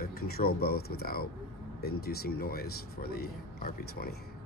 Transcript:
Control both without inducing noise for the RP20.